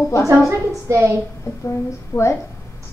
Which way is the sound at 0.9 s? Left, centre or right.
Right.